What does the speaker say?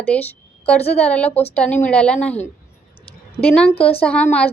आदेश कर्जदाराला पोस्टाने मिळाला नाही. दिनांक 6 मार्च.